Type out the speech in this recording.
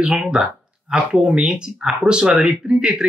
Vão mudar. Atualmente, aproximadamente 33